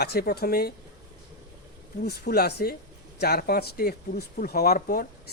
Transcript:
গাছে প্রথমে পুরুষ ফুল আসে, 4-5টে পুরুষ ফুল হওয়ার পর।